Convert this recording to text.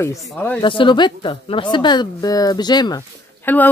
ده سلوبيتا، أنا بحسبها بيجامه. حلوة.